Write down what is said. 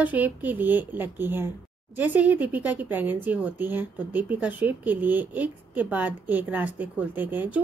शोएब के लिए लकी है। जैसे ही दीपिका की प्रेगनेंसी होती है तो दीपिका शोएब के लिए एक के बाद एक रास्ते खुलते गए। जो